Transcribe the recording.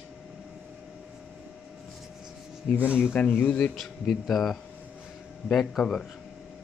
Even you can use it with the back cover.